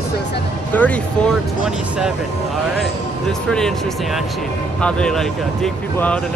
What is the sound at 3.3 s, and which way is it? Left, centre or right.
Speech, centre.